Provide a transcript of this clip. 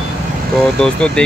तो दोस्तों देख।